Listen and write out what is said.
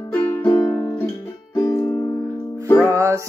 Frost.